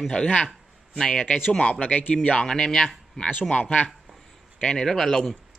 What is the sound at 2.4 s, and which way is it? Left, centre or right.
Speech, centre.